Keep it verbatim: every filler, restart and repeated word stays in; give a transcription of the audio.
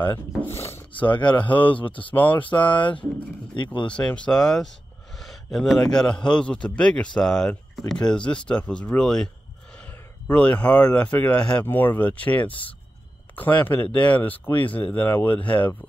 So I got a hose with the smaller side, equal to the same size. And then I got a hose with the bigger side because this stuff was really, really hard. And I figured I have more of a chance clamping it down and squeezing it than I would have.